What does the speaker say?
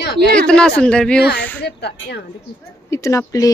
इतना सुंदर व्यू, इतना प्लेन।